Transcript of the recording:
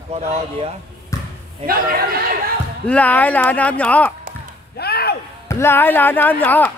Có đo gì á? Lại là Nam nhỏ. Lại là Nam nhỏ.